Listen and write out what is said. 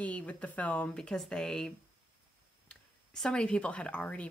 With the film because so many people had already